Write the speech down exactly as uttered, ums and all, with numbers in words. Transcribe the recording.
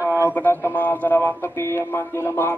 ඔබටත් තම ආදරවන්ත පී එම් මංජුල මහ.